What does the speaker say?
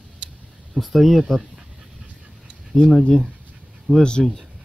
Устає та іноді лежить.